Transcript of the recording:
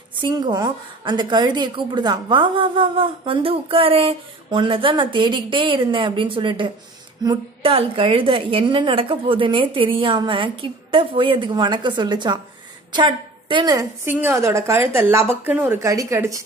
சிங்கம் அந்த கழுதையை கூப்பிடுதான், வா வா வா வா வந்து உட்காரே, உன்னைதான் நான் தேடிக்கிட்டே இருந்தேன் அப்படின்னு சொல்லிட்டு. முட்டாள் கழுதை என்ன நடக்க போகுதுன்னே தெரியாம கிட்ட போய் அதுக்கு வணக்கம் சொல்லுச்சான். சட்டுன்னு சிங்கம் அதோட கழுத்தை லபக்குன்னு ஒரு கடி கடிச்சு.